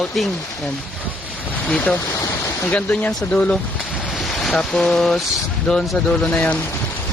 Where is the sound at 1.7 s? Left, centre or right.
Left; by 5.8 s centre.